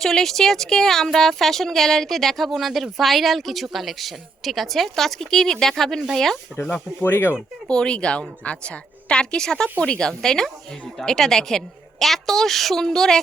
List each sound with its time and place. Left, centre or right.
0.0 s speech: centre
7.0 s speech: left
7.7 s a woman's voice: centre